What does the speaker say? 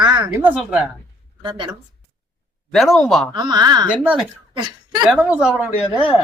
என்ன சொல்ற? தினமுமா? ஆமா. என்ன தினமும் சாப்பிட முடியாது.